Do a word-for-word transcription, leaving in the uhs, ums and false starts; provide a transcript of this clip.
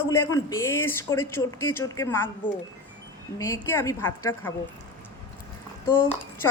এখন বেশ করে চটকে চটকে মাখবো, মেয়েকে আমি ভাতটা খাবো। তো।